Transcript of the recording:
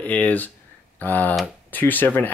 Is 2 7.